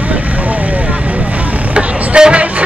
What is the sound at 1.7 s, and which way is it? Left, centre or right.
Vehicle, right.